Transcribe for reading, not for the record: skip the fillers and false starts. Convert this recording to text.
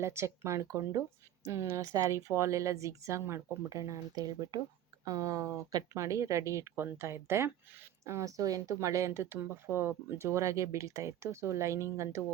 ಎಲ್ಲ ಚೆಕ್ ಮಾಡಿಕೊಂಡು ಸ್ಯಾರಿ ಫಾಲ್ ಎಲ್ಲ ಜಿಗ್ಜಾಗ್ ಮಾಡ್ಕೊಂಬಿಡೋಣ ಅಂತ ಹೇಳ್ಬಿಟ್ಟು ಕಟ್ ಮಾಡಿ ರೆಡಿ ಇಟ್ಕೊತಾ ಇದ್ದೆ. ಸೊ ಎಂತೂ ಮಳೆ ಅಂತೂ ತುಂಬ ಜೋರಾಗೇ ಬೀಳ್ತಾಯಿತ್ತು. ಸೊ ಲೈನಿಂಗ್ ಅಂತೂ.